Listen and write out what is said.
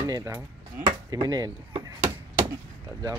Minit, ah. 1 minit. Tajam.